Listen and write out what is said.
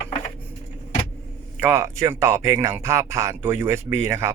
ก็เชื่อมต่อเพลงหนังภาพผ่านตัว USB นะครับ